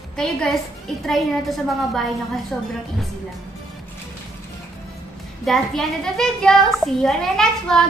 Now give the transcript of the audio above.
Kayo guys, itry nyo na to sa mga bahay nyo kasi sobrang easy lang. That's the end of the video. See you in my next vlog.